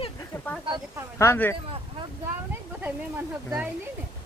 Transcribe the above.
5 વાગે ખાવા. સાંજે. હબ જાવ નહીં, બધા મહેમાન હબ જાય નહીં ને.